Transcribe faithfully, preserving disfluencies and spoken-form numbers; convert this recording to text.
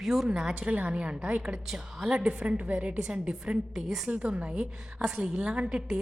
Pure natural honey అంట. ఇక్కడ చాలా different varieties and different టేస్ట్లతో ఉన్నాయి. అసలు ఇలాంటి.